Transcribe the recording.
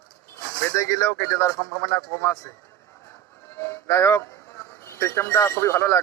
বেঁধে গেলেও কেটে যাওয়ার সম্ভাবনা কম আছে। যাই হোক, সিস্টেমটা খুবই ভালো লাগে।